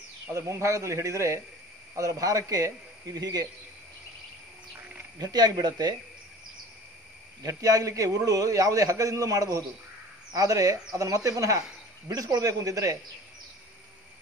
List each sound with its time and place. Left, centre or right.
0.3 s a man's voice: right
2.0 s a man's voice: right
4.7 s a sound: right
5.2 s speech: right
7.4 s a man's voice: right